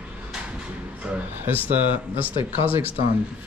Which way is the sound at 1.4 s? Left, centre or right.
Right.